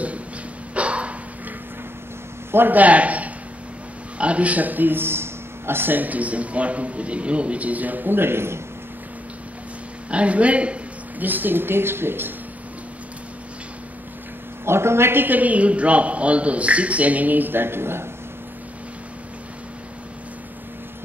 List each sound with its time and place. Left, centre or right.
0.7 s a sound: right
2.7 s a man's voice: right
6.0 s a man's voice: right
10.1 s a man's voice: right
11.1 s speech: right
14.6 s speech: right
15.2 s a man's voice: right